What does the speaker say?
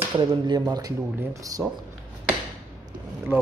تقريبا les marques الأولين في السوق.